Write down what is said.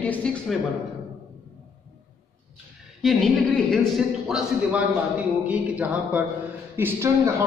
में बना था। ये नीलगिरी हिल्स से थोड़ा सी दिमाग में आती होगी कि जहां पर ईस्टर्न घाट।